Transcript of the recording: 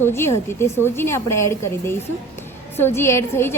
સોજી હતી તે સોજીને આપણે એડ કરી દઈશું. સોજી એડ થઈ જાય.